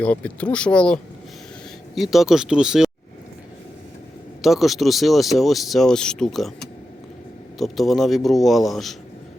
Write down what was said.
Його підтрушувало. І також трусилася ось ця ось штука. Тобто вона вібрувала аж.